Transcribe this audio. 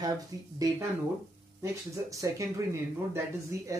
Have the data node. Next is a secondary name node, that is the